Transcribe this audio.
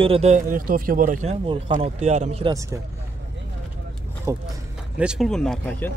Yerida рихтовка bor ekan, bu qanotni yarmi краска. Xo'p. Necha pul buni narxi, aka?